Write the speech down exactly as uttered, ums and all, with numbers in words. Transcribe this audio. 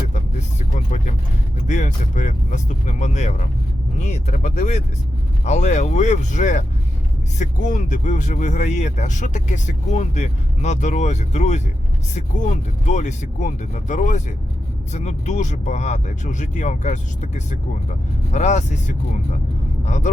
Там десять секунд потім не дивимося перед наступним маневром. Ні, треба дивитись. Але ви вже секунди, ви вже виграєте. А що таке секунди на дорозі, друзі? Секунди, долі секунди на дорозі — це ну дуже багато. Якщо в житті вам кажуть, що таке секунда, раз і секунда. А на дорозі